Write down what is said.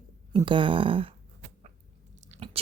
ఇంకా.